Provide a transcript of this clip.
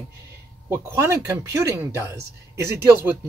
What quantum computing does is it deals with